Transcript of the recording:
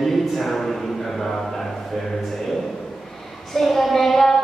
You tell me about that fairy tale? Cinderella.